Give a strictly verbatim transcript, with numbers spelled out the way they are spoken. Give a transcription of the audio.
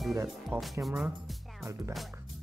Do that off camera. I'll be back.